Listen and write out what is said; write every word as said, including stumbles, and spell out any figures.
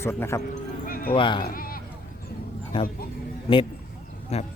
สดนะครับ เพราะว่า นะครับ เน็ต นะครับ